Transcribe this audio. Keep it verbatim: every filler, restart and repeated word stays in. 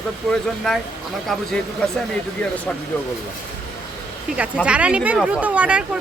প্রয়োজন নাই, আমার কাপড় যেহেতু আছে আমি এইটুকুই একটা শর্ট ভিডিও করলাম। ঠিক আছে, যারা নেবেন দ্রুত অর্ডার।